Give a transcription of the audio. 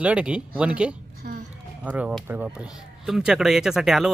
लढ की 1K? अरे बापरे बापरे. तुमच्याकडे याच्यासाठी आलो.